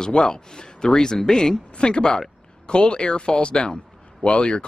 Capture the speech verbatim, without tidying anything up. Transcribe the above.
Well. The reason being, think about it. Cold air falls down. Well, your